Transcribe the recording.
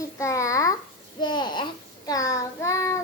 거야. 네, go go.